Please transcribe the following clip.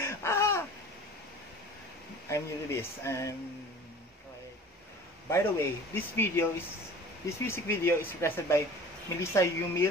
I'm new to this. By the way, this music video is requested by Melissa Yumil.